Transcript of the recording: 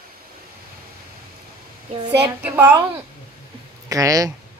Xẹp cái bóng. Kệ.